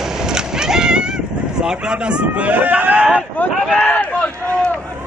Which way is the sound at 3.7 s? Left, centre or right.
Left.